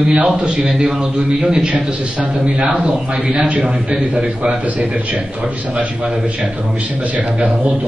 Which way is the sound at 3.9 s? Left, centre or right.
Centre.